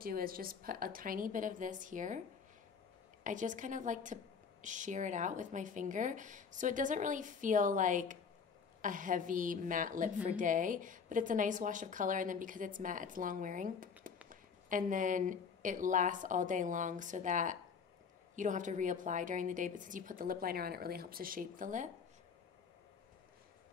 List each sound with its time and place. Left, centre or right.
0.0 s speech: right
3.3 s speech: right